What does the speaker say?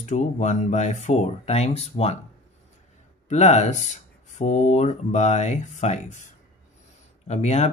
To 1 by 4 times 1 plus 4 by 5। अब यहाँ।